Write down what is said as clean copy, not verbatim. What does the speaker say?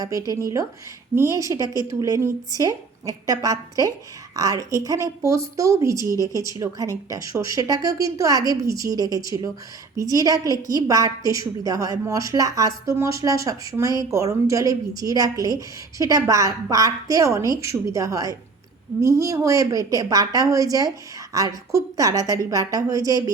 বেটে নিল, নিয়ে সেটাকে তুলে নিচ্ছে একটা পাত্রে। আর এখানে পোস্তও ভিজিয়ে রেখেছিল খানিকটা, সর্ষেটাকেও কিন্তু আগে ভিজিয়ে রেখেছিল। ভিজিয়ে রাখলে কি বাটতে সুবিধা হয়। মশলা, আস্ত মশলা সবসময় গরম জলে ভিজিয়ে রাখলে সেটা বাটতে অনেক সুবিধা হয়, মিহি হয়ে বাটা হয়ে যায় আর খুব তাড়াতাড়ি বাটা হয়ে যায়।